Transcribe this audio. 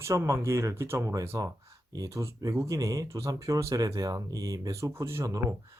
옵션 만기를 기점으로 해서 이 외국인이 두산퓨얼셀에 대한 이 매수 포지션으로